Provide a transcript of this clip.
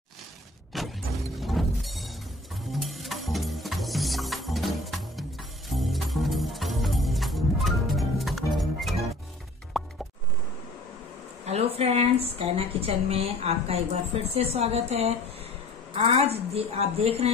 Hello friends, कायना kitchen में आपका एक बार फिर से स्वागत है। आज आप देख रहे